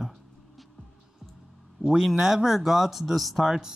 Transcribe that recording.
We never got the start.